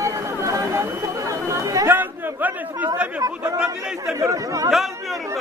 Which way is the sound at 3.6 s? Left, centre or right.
Centre.